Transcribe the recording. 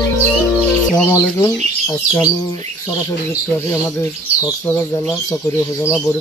আসসালামু আলাইকুম। আজকে আমি সরাসরি যুক্ত আছি আমাদের কক্সবাজার জেলা চকরিয়া উপজেলা।